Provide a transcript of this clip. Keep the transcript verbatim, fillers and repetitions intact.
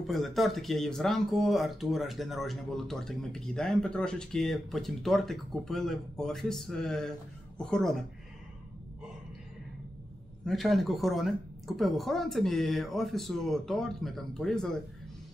Купили тортик, я їв зранку, Артура ж день народження було, тортик ми під'їдаємо потрошечки. Потім тортик купили в офіс е, охорони. Начальник охорони купив охоронцям і офісу торт, ми там порізали.